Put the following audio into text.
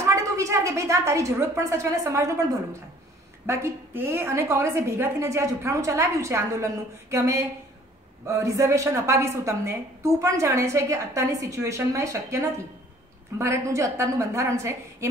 માટે તું વિચાર કે ભાઈ, ત્યાં તારી જરૂરત પણ સચવાય અને સમાજનું પણ ભલું થાય. બાકી તે અને કોંગ્રેસે ભેગા થઈને જે આ જુઠ્ઠાણું ચલાવ્યું છે આંદોલનનું કે અમે રિઝર્વેશન અપાવીશું તમને, તું પણ જાણે છે કે અત્યારની સિચ્યુએશનમાં એ શક્ય નથી. ભારતનું જે અત્યારનું બંધારણ છે.